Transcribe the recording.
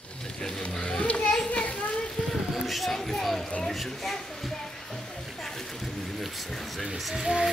ממש צוזאמגעפאלן חלישות. שפעטער האט ער מיר געגעבן עפעס א זען אז ס'איז.